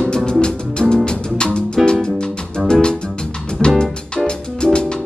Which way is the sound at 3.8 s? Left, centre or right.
Left.